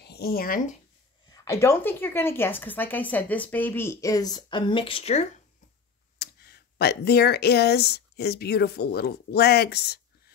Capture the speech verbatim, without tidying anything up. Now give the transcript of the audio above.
And I don't think you're gonna guess, 'cause like I said, this baby is a mixture. But there is his beautiful little legs.